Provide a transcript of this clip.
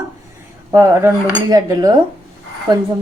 రెండు ఉల్లిగడ్డలు, కొంచెం.